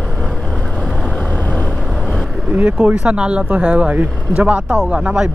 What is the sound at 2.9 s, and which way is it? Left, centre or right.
Speech, right.